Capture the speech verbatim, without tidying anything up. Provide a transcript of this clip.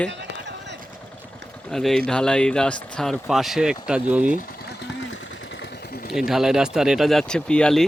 আর এই ঢালাই রাস্তার পাশে একটা জমি, এই ঢালাই রাস্তার এটা যাচ্ছে পিয়ালি।